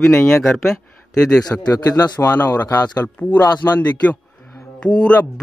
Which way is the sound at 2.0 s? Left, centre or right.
Left.